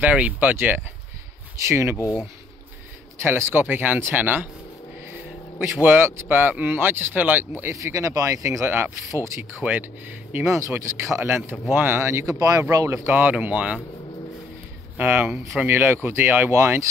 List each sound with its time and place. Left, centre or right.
0.0 s speech: right
1.7 s speech: right
3.2 s speech: right
7.6 s speech: right
9.6 s speech: right
10.4 s speech: right
12.4 s speech: right
13.0 s speech: right
15.0 s speech: right